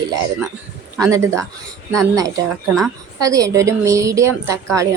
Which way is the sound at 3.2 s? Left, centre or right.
Centre.